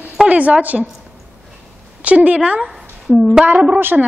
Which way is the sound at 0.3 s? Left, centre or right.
Right.